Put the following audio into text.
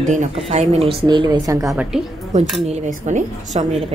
దీని ఒక 5 మినిట్స్ నీళ్ళు వేసాం కాబట్టి కొంచెం నీళ్ళు వేసుకొని స్టవ్ మీద.